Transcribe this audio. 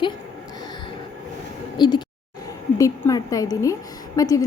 ಇದಕ್ಕೆ ಡಿಪ್ ಮಾಡ್ತಾಯಿದ್ದೀನಿ. ಮತ್ತು.